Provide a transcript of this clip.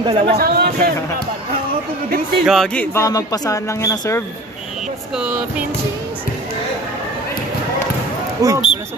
Dalawa. Gagi, baka magpasahan lang yan ng serve. Let's go, Uy, wala.